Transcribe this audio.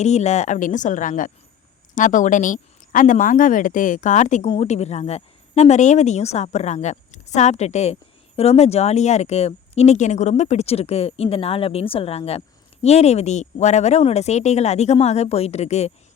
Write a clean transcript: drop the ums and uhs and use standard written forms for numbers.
தெரியல அப்படின்னு சொல்கிறாங்க. அப்போ உடனே அந்த மாங்காவை எடுத்து கார்த்திக்கும் ஊட்டி விடுறாங்க. நம்ம ரேவதியும் சாப்பிட்றாங்க. சாப்பிட்டுட்டு ரொம்ப ஜாலியாக இருக்குது, இன்றைக்கி எனக்கு ரொம்ப பிடிச்சிருக்கு இந்த நாள் அப்படின்னு சொல்கிறாங்க. ஏன் ரேவதி, வர வர உன்னோட சேட்டைகள் அதிகமாக போயிட்டுருக்கு.